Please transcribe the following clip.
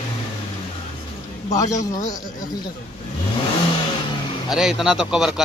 बाहर जाओ आखिरी तक। अरे इतना तो कवर कर।